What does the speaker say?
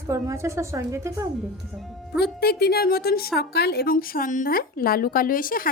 কর্ম আছে, সব সঙ্গে থেকে আমি দেখতে থাকবো। প্রত্যেক দিনের মতন সকাল এবং সন্ধ্যায় লালু কালু এসে।